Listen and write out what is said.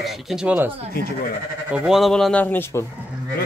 Ikkinchi bolasi. Ikkinchi bola. Xo'p, bu ona bola narxi nechi pul?